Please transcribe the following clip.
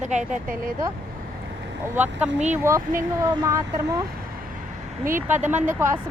అయితే తెలీదు. ఒక్క మీ ఓపెనింగ్ మాత్రము మీ 10 మంది కోసం.